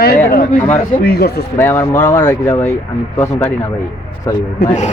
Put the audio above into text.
আমার তুই করছিস। ভাই, আমার মরা মার কিরা ভাই, আমি কসম কাটি না ভাই, সরি ভাই।